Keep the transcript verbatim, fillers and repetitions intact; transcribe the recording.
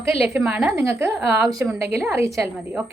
ലഭ്യമാണ്. നിങ്ങൾക്ക് ആവശ്യമുണ്ടെങ്കിൽ അറിയിച്ചാൽ മതി. ഓക്കെ.